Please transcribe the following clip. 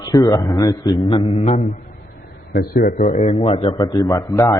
เชื่อในสิ่งนั้นๆ และเชื่อตัวเองว่าจะปฏิบัติได้